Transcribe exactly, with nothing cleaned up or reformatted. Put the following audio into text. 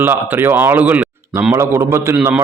എത്രയോ ആളുകൾ നമ്മളെ കുടുംബത്തിൽ നമ്മൾ.